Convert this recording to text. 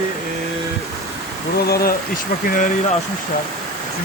Buraları iş makineleriyle açmışlar.